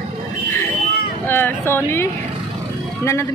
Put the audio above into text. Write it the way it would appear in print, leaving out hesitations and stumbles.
सोनी ननद।